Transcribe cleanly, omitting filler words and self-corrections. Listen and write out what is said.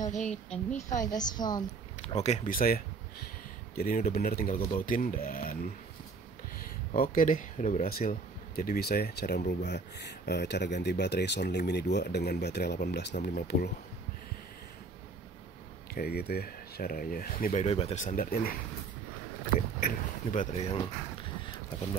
Note 8 and Mi 5S phone. Oke, bisa ya. Jadi ini udah bener, tinggal gue bautin dan oke deh, udah berhasil. Jadi bisa ya cara merubah, cara ganti baterai Soundlink Mini 2 dengan baterai 18650. Kayak gitu ya caranya. Ini by the way baterai standarnya nih. Oke, ini baterai yang 18.